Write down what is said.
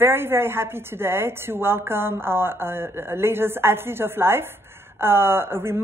Very, very happy today to welcome our latest Athlete of Life, a